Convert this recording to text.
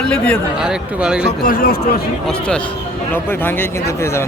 দিয়ে দেবো। আর একটু বাড়ে গেলে 87, 88। 88, 90 ভাঙেই কিন্তু পেয়ে যাবেন।